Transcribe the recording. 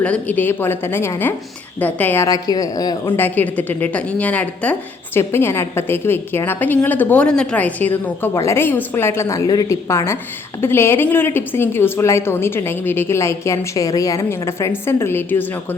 ഉള്ളതും ഇതേപോലെ തന്നെ ഞാൻ തയ്യാറാക്കി ഉണ്ടാക്കിയെടുത്തിട്ടുണ്ട് കേട്ടോ. ഇനി ഞാൻ അടുത്ത സ്റ്റെപ്പ് ഞാൻ അടുപ്പത്തേക്ക് വെക്കുകയാണ്. അപ്പോൾ നിങ്ങൾ ഇതുപോലെ ഒന്ന് ട്രൈ ചെയ്ത് നോക്കുക. വളരെ യൂസ്ഫുൾ ആയിട്ടുള്ള നല്ലൊരു ടിപ്പാണ്. അപ്പോൾ ഇതിലേതെങ്കിലും ഒരു ടിപ്സ് നിങ്ങൾക്ക് യൂസ്ഫുള്ളായി തോന്നിയിട്ടുണ്ടെങ്കിൽ വീഡിയോയ്ക്ക് ലൈക്ക് ചെയ്യാനും ഷെയർ ചെയ്യാനും നിങ്ങളുടെ ഫ്രണ്ട്സ് ആൻഡ് റിലേറ്റീവ്സിനൊക്കെ ഒന്ന്